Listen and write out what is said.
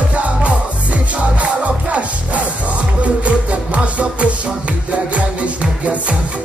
A szép sárgára festem, a pörköltet másnaposan hidegen és megeszem.